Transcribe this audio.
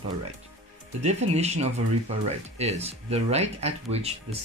Rate. The definition of a repo rate is the rate at which the